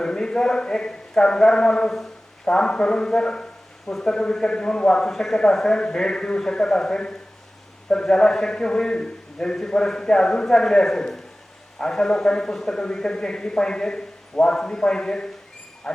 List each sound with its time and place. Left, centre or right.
0.0 s a man's voice: centre